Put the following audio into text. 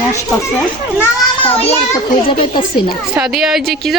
আসতেছে। সাদিয়ার তো খুঁজে পাইতাছি না। সাদিয়া ওই যে কি।